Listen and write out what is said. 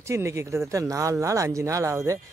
இன்றைக்கி கிட்டத்தட்ட 4 நாள் 5 நாள் ஆகுது.